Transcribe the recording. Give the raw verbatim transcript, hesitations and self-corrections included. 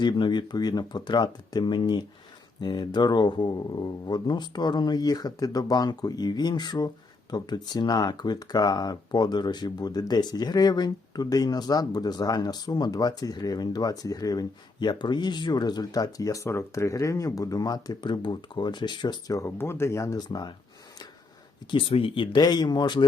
Потрібно, відповідно, потратити мені дорогу в одну сторону їхати до банку і в іншу. Тобто ціна квитка подорожі буде десять гривень, туди і назад буде загальна сума двадцять гривень. двадцять гривень я проїжджу, в результаті я сорок три гривні буду мати прибутку. Отже, що з цього буде, я не знаю. Які свої ідеї, можливо.